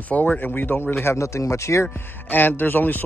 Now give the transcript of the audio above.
Forward, and we don't really have nothing much here, and there's only so